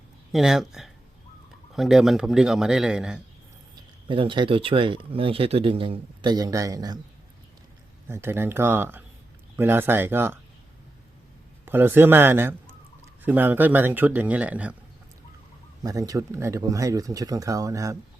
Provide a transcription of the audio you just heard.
นี่นะครับ ของเดิมมันผมดึงออกมาได้เลยนะ ไม่ต้องใช้ตัวช่วย ไม่ต้องใช้ตัวดึงอย่างแต่อย่างใดนะครับ หลังจากนั้นก็ เวลาใส่ก็ พอเราซื้อมานะครับ ซื้อมามันก็มาทั้งชุดอย่างนี้แหละนะครับ มาทั้งชุดนะเดี๋ยวผมให้ดูทั้งชุดของเขานะครับ